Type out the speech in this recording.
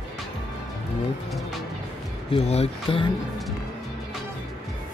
You like that?